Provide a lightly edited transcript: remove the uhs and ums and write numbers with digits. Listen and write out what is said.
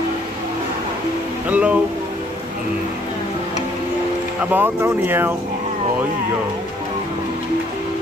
Hello. 阿宝找你哦。哎呦。